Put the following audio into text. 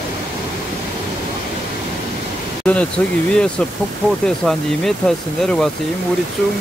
전에 저기 위에서 폭포대에서 한 2m에서 내려와서 이 물이 쭉.